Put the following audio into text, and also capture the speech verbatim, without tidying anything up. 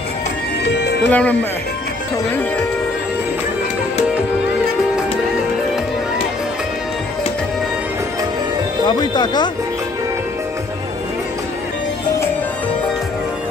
তাহলে আমরা সবাই বাবুই টাকা।